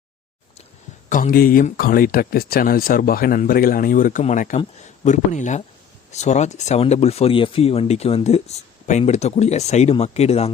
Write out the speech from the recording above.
காங்கேயம் காலை tractors channel சார்பாக நண்பர்கள் அனைவருக்கும் வணக்கம். விற்பனையில் ஸ்வராஜ் 744 FE வண்டிக்கு வந்து பயன்படுத்தக்கூடிய சைடு மக்கேடு தாங்க.